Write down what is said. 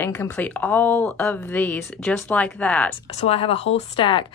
And complete all of these just like that. So I have a whole stack.